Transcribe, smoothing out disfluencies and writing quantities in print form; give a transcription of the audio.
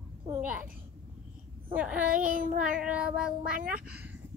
Nggak. Nggak.